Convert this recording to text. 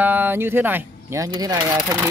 Như thế này nhá, như thế này thanh lý.